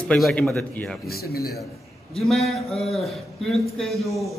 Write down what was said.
परिवार की मदद की है आपने? इससे मिले आप? जी, मैं पीड़ित के जो